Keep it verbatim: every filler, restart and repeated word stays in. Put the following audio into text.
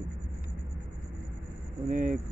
অনেক।